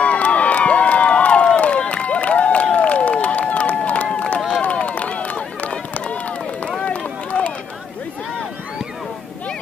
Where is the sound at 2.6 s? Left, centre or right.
Left.